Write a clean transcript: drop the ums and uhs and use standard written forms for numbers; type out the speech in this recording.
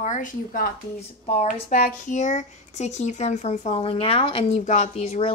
You've got these bars back here to keep them from falling out, and you've got these really